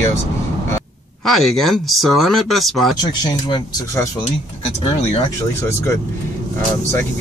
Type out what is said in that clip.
Hi again. So I'm at Best Buy. Exchange went successfully. It's earlier actually, so it's good. So I can